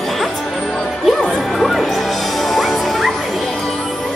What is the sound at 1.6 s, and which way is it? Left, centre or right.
Music, centre.